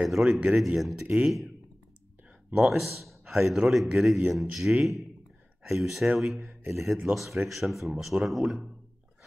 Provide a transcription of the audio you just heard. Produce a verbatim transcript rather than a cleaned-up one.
Hydraulic gradient A ناقص hydraulic gradient J هيساوي ال head loss friction في الماسورة الأولى.